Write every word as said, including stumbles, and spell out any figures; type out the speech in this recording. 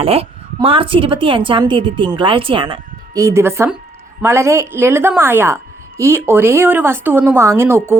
March ഇരുപത്തി അഞ്ചാം തീയതി തിങ്കളാഴ്ചയാണ്. ഈ ദിവസം വളരെ ലളിതമായ ഈ ഒരേ ഒരു വസ്തു ഒന്ന് വാങ്ങി നോക്കൂ.